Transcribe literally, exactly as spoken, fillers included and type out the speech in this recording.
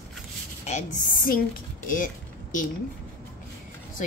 And sink it in. So